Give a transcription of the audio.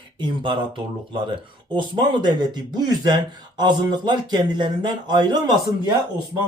İmparatorlukları. Osmanlı Devleti bu yüzden azınlıklar kendilerinden ayrılmasın diye Osmanlı